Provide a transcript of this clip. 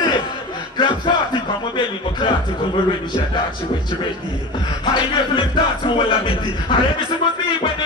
Glock 40 from my belly, my clot when we ready, she dash when she ready. I get flip that to all I ready. I every single me when.